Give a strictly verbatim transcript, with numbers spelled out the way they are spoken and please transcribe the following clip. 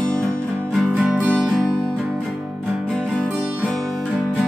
(no speech)